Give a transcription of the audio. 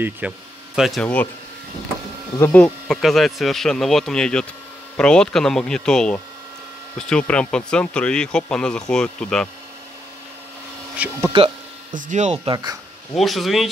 Кстати, вот. Забыл показать совершенно. Вот у меня идет проводка на магнитолу. Пустил прям по центру и хоп, она заходит туда. В общем, пока сделал так. Вы уж извините.